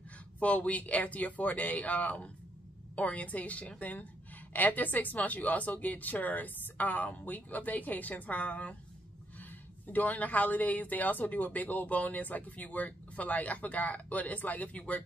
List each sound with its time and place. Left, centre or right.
0.4 s a woman's voice: left